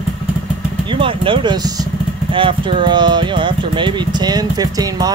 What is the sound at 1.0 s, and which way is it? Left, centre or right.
Speech, centre.